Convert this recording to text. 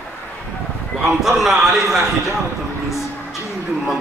Wa amtarna alaiha hijaratan min sijilin.